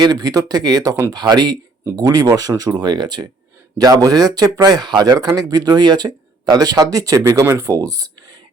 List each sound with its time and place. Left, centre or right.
0.0 s speech: right
1.1 s speech: right
2.0 s speech: right
3.8 s speech: right
5.3 s speech: right
7.2 s speech: right